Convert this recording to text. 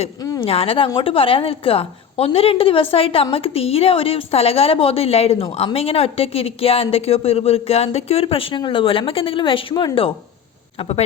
ഞാനത് അങ്ങോട്ട് പറയാൻ നിൽക്കുക. 1-2 ദിവസമായിട്ട് അമ്മയ്ക്ക് തീരെ ഒരു സ്ഥലകാല ബോധം ഇല്ലായിരുന്നു. അമ്മ ഇങ്ങനെ ഒറ്റയ്ക്ക് ഇരിക്കുക, എന്തൊക്കെയോ പിറുപിറുക്കുക, എന്തൊക്കെയോ ഒരു പ്രശ്നങ്ങളുള്ള പോലെ. അമ്മയ്ക്ക് എന്തെങ്കിലും വിഷമമുണ്ടോ? അപ്പോൾ.